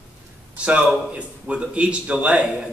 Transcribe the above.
So if with each delay,